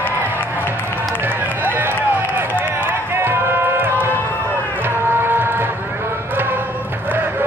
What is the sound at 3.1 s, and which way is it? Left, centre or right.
Music, right.